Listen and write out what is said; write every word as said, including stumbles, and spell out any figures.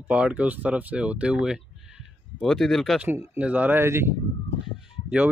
पहाड़ के उस तरफ से होते हुए बहुत ही दिलकश नज़ारा है जी। जो।